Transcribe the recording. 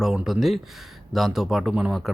ఉంటుంది. దాంతోపాటు మనం అక్కడ.